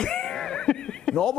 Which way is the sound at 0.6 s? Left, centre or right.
Centre.